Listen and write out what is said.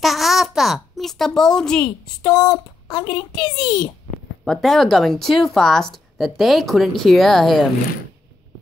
Arthur! Mr. Bulgy! Stop! I'm getting dizzy! But they were going too fast that they couldn't hear him.